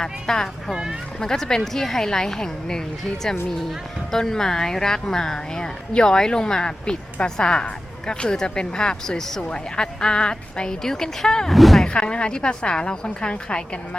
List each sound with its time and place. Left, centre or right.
0.0 s speech: centre
0.7 s speech: centre
1.2 s speech: centre
4.1 s speech: centre
11.9 s speech: left